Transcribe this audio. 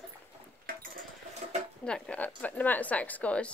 The amount Zach's got is